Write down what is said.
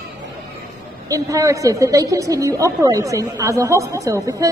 Imperative that they continue operating as a hospital because